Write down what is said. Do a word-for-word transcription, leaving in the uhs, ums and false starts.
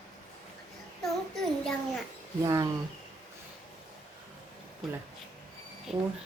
น้องตื่นยังอ่ะ ยัง พูดละ โอ้ย